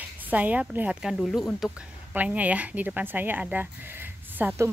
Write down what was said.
Saya perlihatkan dulu untuk plannya ya. Di depan saya ada 1